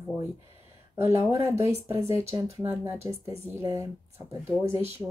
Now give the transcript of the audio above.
Voi. La ora 12, într-una din aceste zile, sau pe 21.